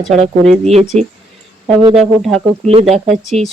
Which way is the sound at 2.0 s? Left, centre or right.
Centre.